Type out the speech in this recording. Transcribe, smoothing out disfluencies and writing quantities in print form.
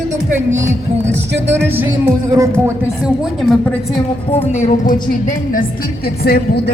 Щодо канікул, щодо режиму роботи. Сьогодні ми працюємо повний робочий день, наскільки це буде.